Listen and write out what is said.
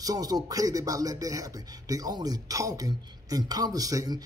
So-and-so crazy, they about to let that happen. They only talking and conversating.